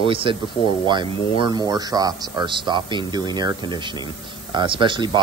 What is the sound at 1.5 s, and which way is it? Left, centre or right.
Speech, centre.